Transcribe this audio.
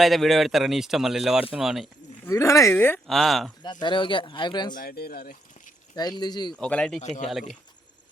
అయితే వీడియో పెడతారు, నీ ఇష్టం. మళ్ళీ ఇలా పడుతున్నావు అని. వీడియోనా ఇది? ఆ. సరే, okay, hi friends. లైట్లు తీసి. ఒక లైట్ ఇచ్చేసి వాళ్ళకి.